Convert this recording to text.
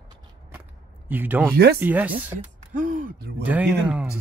You don't? Yes. Yes. Yes, yes. They're well hidden. Damn.